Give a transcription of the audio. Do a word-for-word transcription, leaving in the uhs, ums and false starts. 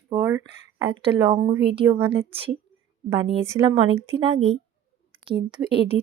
পর একটা long video বানাচ্ছি। বানিয়েছিলাম অনেক দিন আগেই, কিন্তু এডিট।